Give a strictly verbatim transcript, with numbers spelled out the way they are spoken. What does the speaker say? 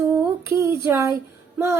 સુખી જાય.